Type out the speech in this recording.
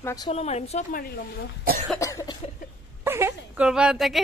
মাস্কখনো মাৰিম, চব মাৰি ল'ম ৰ। ক'ৰবাত তাকে।